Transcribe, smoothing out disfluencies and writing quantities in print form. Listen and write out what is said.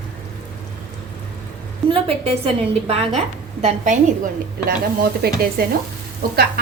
సిమ్లో పెట్టేసానండి బాగా. దానిపైన ఇదిగోండి ఇలాగా మూత పెట్టేశాను. ఒక